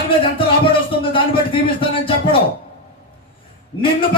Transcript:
మీద ఎంత రాబడి వస్తుందో దాన్ని బట్టి దీవిస్తానని చెప్పడు. నిన్ను.